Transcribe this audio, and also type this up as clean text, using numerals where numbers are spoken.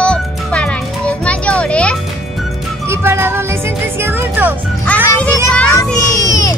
Para niños mayores y para adolescentes y adultos. ¡Así de fácil!